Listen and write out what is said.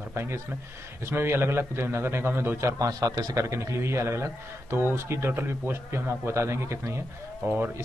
भर पाएंगे। इसमें भी अलग अलग नगर निगम में 2, 4, 5, 7 ऐसे करके निकली हुई है अलग अलग, तो उसकी टोटल भी पोस्ट भी हम आपको बता देंगे कितनी है। और।